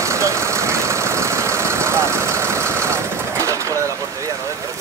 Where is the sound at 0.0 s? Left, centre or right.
Right.